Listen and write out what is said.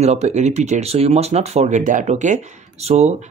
repeated, so you must not forget that. Okay, so